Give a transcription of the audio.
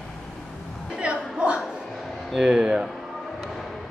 예.